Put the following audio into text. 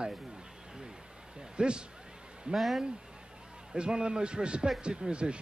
This man is one of the most respected musicians.